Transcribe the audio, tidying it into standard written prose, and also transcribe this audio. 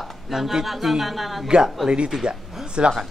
Nanti tiga, lady tiga. Silakan.